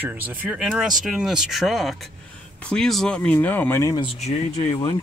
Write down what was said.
If you're interested in this truck, please let me know. My name is JJ.